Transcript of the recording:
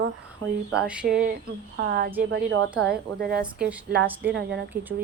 ওই পাশে যে বাড়ি রথ হয় ওদের আজকে লাস্ট দিন, ওই জন্য খিচুড়ি।